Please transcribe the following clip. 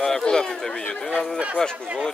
А куда ты это видео? Тебе надо флешку.